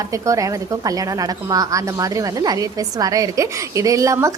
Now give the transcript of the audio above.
கார்த்திக்கும் ரேவதிக்கும் கல்யாணம் நடக்குமா? அந்த மாதிரி வந்து நிறைய ட்விஸ்ட் வர இருக்கு. இது இல்லாமல்.